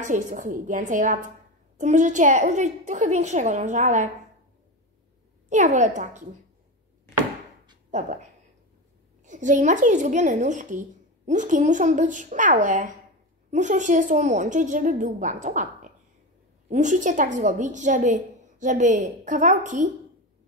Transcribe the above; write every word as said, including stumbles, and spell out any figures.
Macie już trochę więcej lat, to możecie użyć trochę większego noża, ale ja wolę taki. Dobra. Jeżeli macie już zrobione nóżki, nóżki muszą być małe. Muszą się ze sobą łączyć, żeby był bardzo ładny. Musicie tak zrobić, żeby, żeby kawałki